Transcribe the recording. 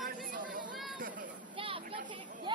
Yeah, okay.